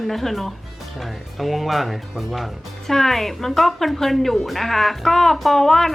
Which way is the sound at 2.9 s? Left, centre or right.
Centre.